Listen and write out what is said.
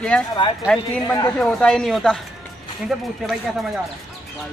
है। एंड तीन बंदे से होता ही नहीं होता। इनसे पूछते भाई कैसा मजा आ रहा है।